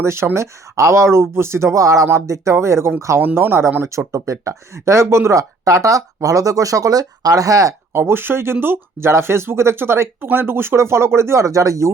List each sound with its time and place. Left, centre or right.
0.0 s speech: right
2.0 s speech: right
3.2 s speech: right
3.8 s speech: right
5.3 s speech: right
7.9 s speech: right